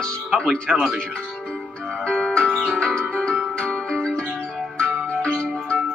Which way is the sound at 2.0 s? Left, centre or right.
Centre.